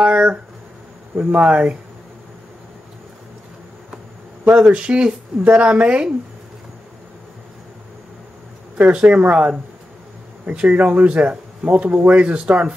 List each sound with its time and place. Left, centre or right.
0.0 s speech: right
4.5 s speech: right
4.7 s speech: right
8.9 s speech: right